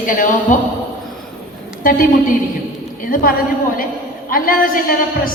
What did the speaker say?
കലമാകുമ്പോൾ തട്ടിമുട്ടിയിരിക്കും എന്ന് പറഞ്ഞ പോലെ അല്ലാതെ ചില്ലറ.